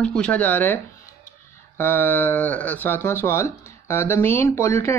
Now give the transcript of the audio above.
पूछा जा रहा है सातवां सवाल, the main pollutant.